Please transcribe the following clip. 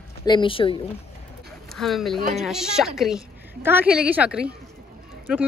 Let me show you. हमें मिल गया यहाँ शाकरी। कहाँ खेलेगी शाकरी? रुक।